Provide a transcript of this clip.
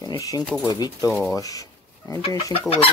Tiene 5 huevitos. Tiene 5 huevitos.